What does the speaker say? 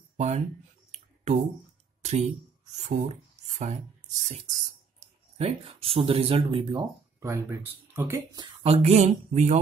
1, 2, 3, 4, 5, 6, right? So the result will be of 12 bits. Okay, again we have